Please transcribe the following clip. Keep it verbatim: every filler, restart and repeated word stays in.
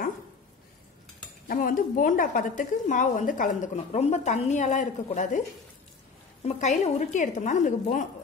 நம்ம வந்து போண்டா பதத்துக்கு மாவு வந்து கலந்துக்கணும். ரொம்ப தண்ணியாலாம் இருக்கக்கூடாது. நம்ம கையில் உருட்டி எடுத்தோம்னா நம்மளுக்கு போ.